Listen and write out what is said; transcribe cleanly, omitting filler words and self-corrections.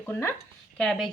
ఉన్న క్యాబేజ్.